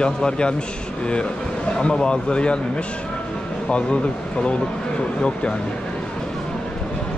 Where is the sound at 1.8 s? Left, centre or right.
Left.